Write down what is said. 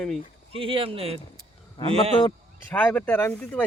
আমি। কি আপনার? আমার তো সাহেবের টেরা আমি দিতে পারি।